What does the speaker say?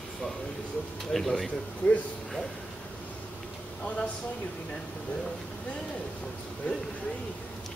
Anyway. Quiz, right? Oh, that's why you remember that. Yeah. Good grief.